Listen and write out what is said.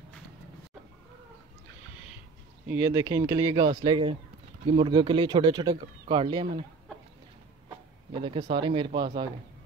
ये देखें, इनके लिए घास ले गए। ये मुर्गियों के लिए छोटे छोटे काट लिया मैंने। ये देखें, सारे मेरे पास आ गए।